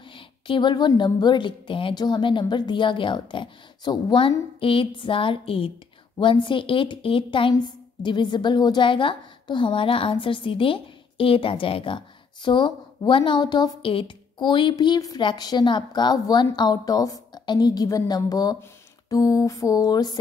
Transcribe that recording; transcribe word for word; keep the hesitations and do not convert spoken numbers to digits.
केवल वो नंबर लिखते हैं जो हमें नंबर दिया गया होता है। So one eight ज़ार एट, वन से eight eight times divisible हो जाएगा, तो हमारा आंसर सीधे एट आ जाएगा। So one out of eight, कोई भी फ्रैक्शन आपका one out of any given number two four.